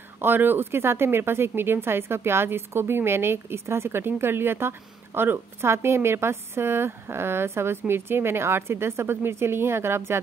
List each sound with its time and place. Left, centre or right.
0.2 s speech: right